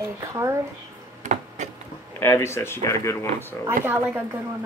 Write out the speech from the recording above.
A card. Abby said she got a good one, so. I got like a good one.